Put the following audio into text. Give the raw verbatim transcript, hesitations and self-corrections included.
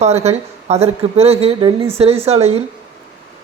அதற்கு பிறகு டெல்லி சிறைச்சாலையில்.